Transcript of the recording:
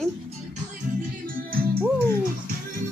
Woo.